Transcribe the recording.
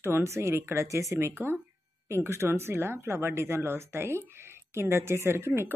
Stones. ఇది ఇక్కడ వచ్చేసి మీకు పింక్ స్టోన్స్ ఇలా ఫ్లవర్ డిజైన్లో వస్తాయి. కింద వచ్చేసరికి మీకు.